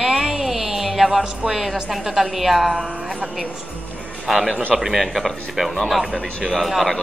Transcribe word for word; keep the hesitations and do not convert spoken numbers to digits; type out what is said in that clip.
I llavors, pues, estem tot el dia efectius. A més, no és el primer any que participeu, no?, en No. aquesta edició del No. Tarraco.